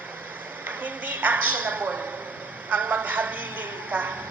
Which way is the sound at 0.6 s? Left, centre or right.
Right.